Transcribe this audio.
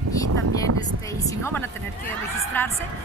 Y también, y si no, van a tener que registrarse.